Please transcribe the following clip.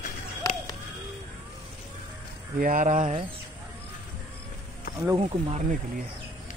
ये आ रहा है हम लोगों को मारने के लिए।